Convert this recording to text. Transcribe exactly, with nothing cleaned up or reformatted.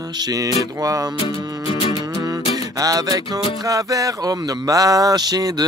Marcher droit, avec nos travers, on marcher.